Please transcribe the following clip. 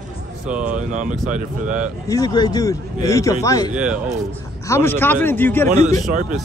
So, you know, I'm excited for that. He's a great dude. Yeah, he can fight. Dude. Yeah, oh. How much confidence do you get? One of the sharpest.